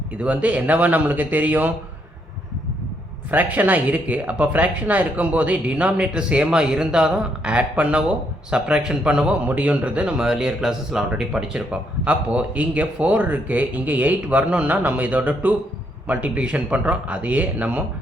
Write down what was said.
இது வந்து என்னவா நம்மளுக்கு தெரியும்? ஃப்ராக்ஷனாக இருக்குது. அப்போ ஃப்ராக்ஷனாக இருக்கும்போது டினாமினேட்டர் சேமாக இருந்தால் தான் ஆட் பண்ணவோ சப்ட்ராக்ஷன் பண்ணவோ முடியுன்றது நம்ம ஏர்லியர் கிளாஸஸில் ஆல்ரெடி படிச்சிருக்கோம். அப்போது இங்கே 4 இருக்குது, இங்கே 8 வரணுன்னா நம்ம இதோட 2 மல்டிப்ளிகேஷன் பண்ணுறோம். அதையே நம்ம.